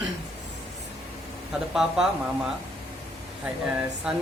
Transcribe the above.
Thāda papa, mama, hai,